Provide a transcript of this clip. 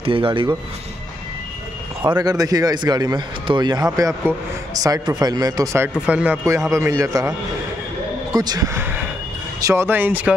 है गाड़ी को। और अगर देखिएगा इस गाड़ी में तो यहाँ पे आपको साइड प्रोफाइल में, तो साइड प्रोफाइल में आपको यहाँ पे मिल जाता है कुछ 14 इंच का।